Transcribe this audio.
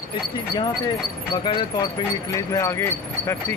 इसकी यहाँ से बाकायदा तौर पे ये क्ले जो है आगे फैक्ट्री।